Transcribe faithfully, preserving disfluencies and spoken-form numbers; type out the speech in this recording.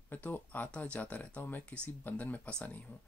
मैं तो आता जाता रहता हूँ, मैं किसी बंधन में फंसा नहीं हूँ।